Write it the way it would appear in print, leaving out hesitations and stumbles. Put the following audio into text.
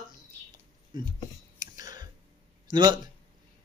那么。